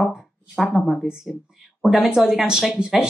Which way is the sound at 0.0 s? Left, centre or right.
Centre.